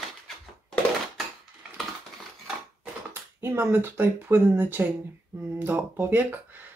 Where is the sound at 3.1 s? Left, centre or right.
Right.